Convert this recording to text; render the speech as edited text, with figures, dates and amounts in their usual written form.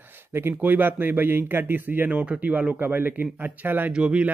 लेकिन कोई बात नहीं भाई, इनका डिसीजन OTT वालों का भाई, लेकिन अच्छा लाए जो भी लाए।